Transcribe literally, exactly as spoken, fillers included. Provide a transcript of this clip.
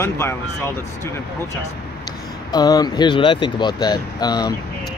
Gun violence, all the student protests. Um, here's what I think about that. Um,